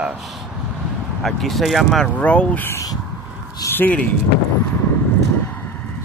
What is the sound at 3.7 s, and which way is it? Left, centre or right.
Speech, left.